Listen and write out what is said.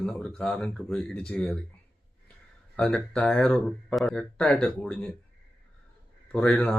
ഒരു കാറിനിട്ട് പോയി ഇടിച്ചു കയറി. അതിന്റെ ടയർ ഉൾപ്പെടെ എട്ടായിട്ട് ഒടിഞ്ഞ് പുറകിൽ.